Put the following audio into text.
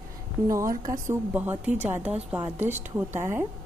नौर का सूप बहुत ही ज़्यादा स्वादिष्ट होता है।